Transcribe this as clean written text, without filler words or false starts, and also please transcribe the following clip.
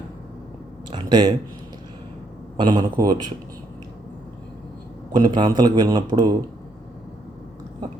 అంటే మనం అనుకోవచ్చు, కొన్ని ప్రాంతాలకు వెళ్ళినప్పుడు.